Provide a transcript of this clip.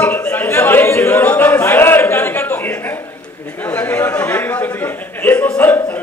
ये तो सर।